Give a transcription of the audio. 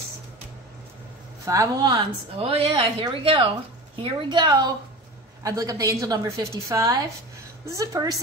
Five of Wands. Oh yeah, here we go. Here we go. I'd look up the angel number 55. This is a person.